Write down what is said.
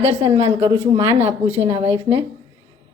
આદર સન્માન કરું છું, માન આપું છું એના વાઈફને.